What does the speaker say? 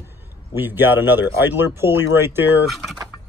We've got another idler pulley right there.